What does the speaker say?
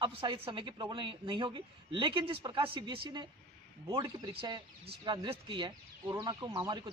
अब शायद समय की प्रॉब्लम नहीं होगी। लेकिन जिस प्रकार सीबीएसई ने बोर्ड की परीक्षाएं जिस प्रकार निरस्त की है कोरोना को महामारी को।